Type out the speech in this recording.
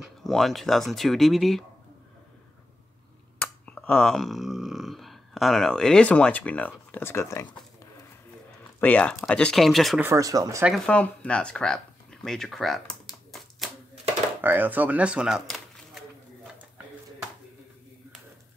1, 2002 DVD. I don't know. It is in widescreen though. That's a good thing. But yeah, I just came just for the first film. The second film, nah, it's crap. Major crap. Alright, let's open this one up.